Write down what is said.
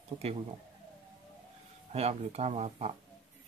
都幾好用。喺鴨寮街買100。